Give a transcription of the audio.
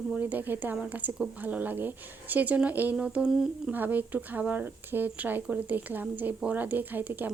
মুড়ি দিয়ে খেতে আমার কাছে খুব ভালো লাগে। সেজন্য এই নতুনভাবে একটু খাবার খেয়ে ট্রাই করে দেখলাম যে বড়া দিয়ে খাইতে কেমন।